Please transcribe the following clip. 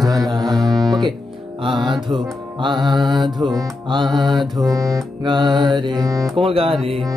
জ্বালা। ওকে, আধো আধো আধো গারে কোমল গারে।